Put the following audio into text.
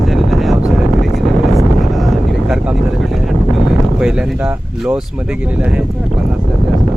पावसाळ्यात बेकार काम झालेलं आहे. पहिल्यांदा लॉसमध्ये गेलेलं आहे 50,000 जास्त.